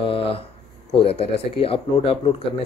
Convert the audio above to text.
हो जाता है। जैसे कि अपलोड करने।